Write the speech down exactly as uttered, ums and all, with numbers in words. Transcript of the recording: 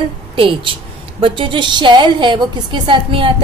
Stage. बच्चों जो शैल है वो किसके साथ में आता है?